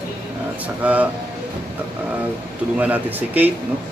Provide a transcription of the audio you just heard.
At saka tulungan natin si Kate, no?